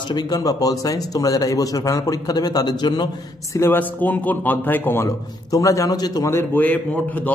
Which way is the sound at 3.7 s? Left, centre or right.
Left.